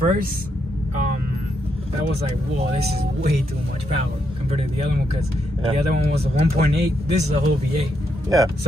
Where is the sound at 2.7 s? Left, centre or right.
Right.